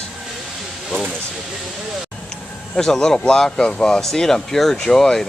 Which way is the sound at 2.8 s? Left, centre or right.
Centre.